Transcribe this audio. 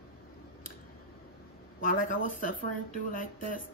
While like I was suffering through like that.